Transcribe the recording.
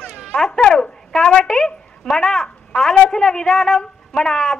వస్తారు. కాబట్టి మన ఆలోచన విధానం, మన.